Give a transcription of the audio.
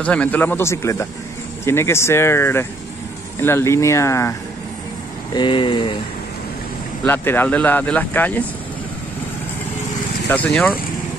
Estacionamiento de la motocicleta tiene que ser en la línea lateral de las calles. Está, señor.